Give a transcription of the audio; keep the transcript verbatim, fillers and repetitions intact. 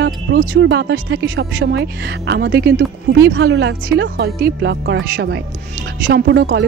প্রচুর বাতাস থাকে সব সময়। আমাদের কিন্তু খুবই ভালো লাগছিল হলটি ব্লক করার সময়। সম্পূর্ণ কলেজ।